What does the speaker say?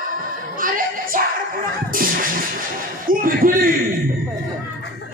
ଆରେ ଛାଡ଼ ବୁଢ଼ା। ପିପିଲି।